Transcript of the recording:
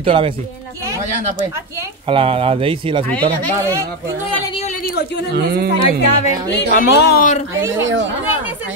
La Bessie. ¿Quién? No, ya anda, pues. ¿A quién? A la Daisy, la escritora. Y no, ya le digo, yo no es necesario. Amor. No es necesario.